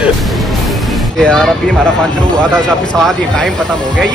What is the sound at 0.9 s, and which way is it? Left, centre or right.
A man's voice, centre.